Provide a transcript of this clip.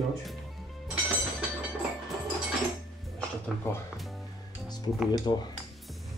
Jeszcze tylko spróbuję to.